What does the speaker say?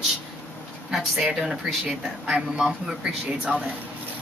Not to say I don't appreciate that. I'm a mom who appreciates all that.